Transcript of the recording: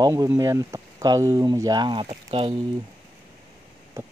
ងវាមានតកៅមួយយ៉ាងអាតកៅ។